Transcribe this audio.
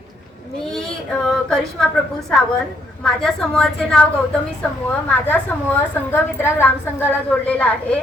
मी करिश्मा प्रफुल सावंत. माझ्या समूहाचे नाव गौतमी समूह. माझा समूह संघमित्रा ग्रामसंघाला जोडलेला आहे.